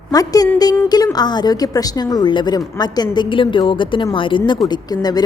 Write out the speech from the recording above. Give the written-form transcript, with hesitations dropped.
മറ്റെന്തെങ്കിലും ആരോഗ്യ പ്രശ്നങ്ങളുള്ളവരും മറ്റെന്തെങ്കിലും രോഗത്തിന് മരുന്ന് കുടിക്കുന്നവരും.